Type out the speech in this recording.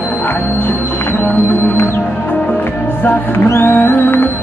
Achchiq tishim zaxmi.